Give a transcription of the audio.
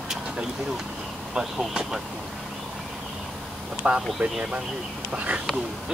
เดี๋ยวหยิบให้ดู เปิดถุงเปิดถุง แล้วปลาผมเป็นไงบ้างพี่ปลา อยู่